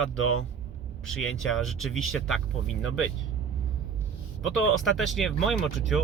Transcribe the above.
Do przyjęcia rzeczywiście tak powinno być. Bo to ostatecznie w moim odczuciu.